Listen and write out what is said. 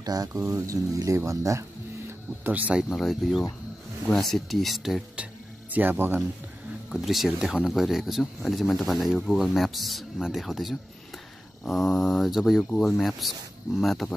टाको जुन हिले भन्दा उत्तर साइडमा रहेको यो गुराँसे टी स्टेट चिया बगानको दृश्यहरू देखाउन गइरहेको छु। अहिले चाहिँ मैले तपाईँहरूलाई यो गुगल म्याप्समा देखाउँदैछु। जब यो गुगल म्याप्समा तपाईँ।